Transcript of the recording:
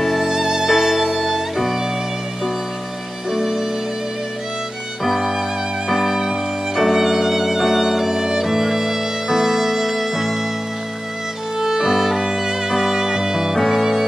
(no speech)